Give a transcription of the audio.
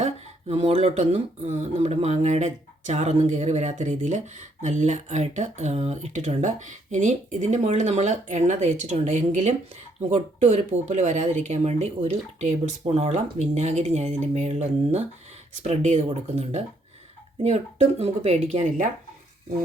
മുകളിലോട്ടൊന്നും നമ്മുടെ മാങ്ങയുടെ ചാറൊന്നും കയറി വരാത്ത രീതിയിൽ നല്ല ആയിട്ട് ഇട്ടിട്ടുണ്ട്. ഇനി ഇതിന്റെ മുകളിൽ നമ്മൾ എണ്ണ തേച്ചിട്ടുണ്ട്. എങ്കിലും നമുക്ക് ഒട്ടും ഒരു പൂപ്പൽ വരാതിരിക്കാൻ വേണ്ടി ഒരു ടേബിൾ സ്പൂണോളം വിനാഗിരി ഞാൻ ഇതിന്റെ മുകളിലൊന്ന് സ്പ്രെഡ് ചെയ്ത് കൊടുക്കുന്നുണ്ട്. ഇനി ഒട്ടും നമുക്ക് പേടിക്കാനില്ല.